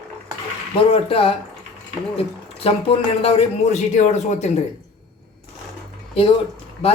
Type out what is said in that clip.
ಬರುವಟ್ಟ ಸಂಪೂರ್ಣ ನೆನೆದವ್ರಿ. 3 ಸೀಟಿ ಹೊಡೆಸ್ಕೋತೀನಿ ರೀ. ಇದು.